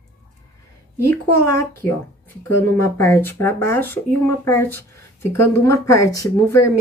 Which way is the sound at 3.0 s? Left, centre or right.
Centre.